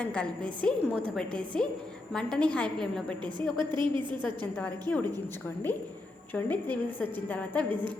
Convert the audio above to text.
కలిపేసి మూత పెట్టేసి మంటని హై ఫ్లేమ్లో పెట్టేసి ఒక 3 విజిల్స్ వచ్చేంత వరకు ఉడికించుకోండి. చూడండి, 3 విజిల్స్ వచ్చిన తర్వాత విజిల్.